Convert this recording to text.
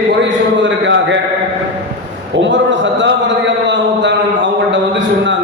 குறை சொல்வதற்காக Umar ibn Khattab ரலியல்லாஹு தஆலா அவங்கள்ட்ட வந்து சொன்னாங்க.